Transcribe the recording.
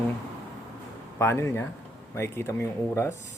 Panel niya, makikita mo yung oras.